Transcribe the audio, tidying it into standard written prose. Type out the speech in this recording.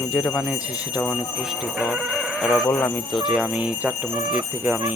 যেটা বানিয়েছি সেটা অনেক পুষ্টিকর। আর বললামই তো যে আমি 4টে মুরগির থেকে আমি।